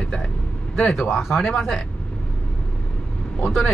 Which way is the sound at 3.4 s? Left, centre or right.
Centre.